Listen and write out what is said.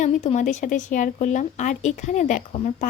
আমি তোমাদের সাথে শেয়ার করলাম। আর এখানে দেখো আমার।